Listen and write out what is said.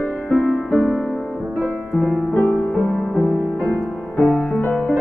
(no speech)